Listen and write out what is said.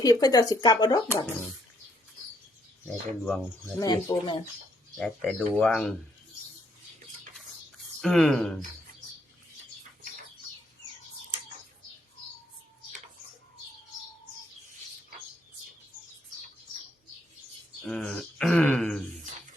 ทิพย์เขาเจ้าสิกลับเอาดอกบัด แล้วแต่ดวงนะ แม่นปูแม่น แล้วแต่ดวง อืม